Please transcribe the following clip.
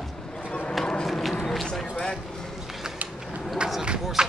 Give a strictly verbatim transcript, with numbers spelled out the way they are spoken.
Set the course.